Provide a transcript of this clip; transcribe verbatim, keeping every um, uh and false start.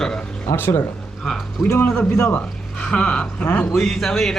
আটশো টাকা। হ্যাঁ। ওইটা মানে তো বিধবা। হ্যাঁ, হ্যাঁ? ওই হিসাবে এটা।